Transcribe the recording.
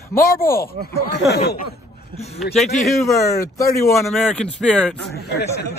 Marble! JT Hoover, 31 American Spirits.